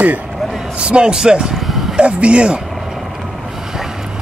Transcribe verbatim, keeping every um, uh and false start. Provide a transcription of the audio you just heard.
Smoke session. F B M.